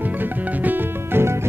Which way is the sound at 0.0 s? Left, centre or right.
Right.